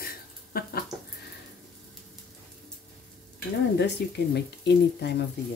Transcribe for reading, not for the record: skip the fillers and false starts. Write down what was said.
You know, and this you can make any time of the year.